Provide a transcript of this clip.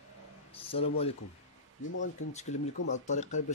السلام عليكم. اليوم غنتكلم لكم على الطريقة.